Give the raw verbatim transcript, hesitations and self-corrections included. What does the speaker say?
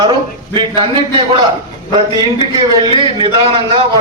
వీటినన్నింటినీ కూడా ప్రతి ఇంటికి వెళ్ళి నిదానంగా.